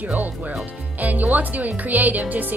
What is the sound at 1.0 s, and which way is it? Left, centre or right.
Speech, right.